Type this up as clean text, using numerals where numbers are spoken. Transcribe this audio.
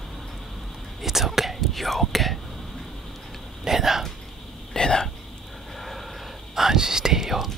It's okay. You're okay. レナ、レナ。安心していいよ。